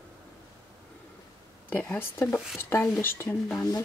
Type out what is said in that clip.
Der erste Teil des Stirnbandes.